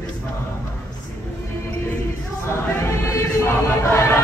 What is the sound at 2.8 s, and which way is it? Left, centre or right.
Chant, left.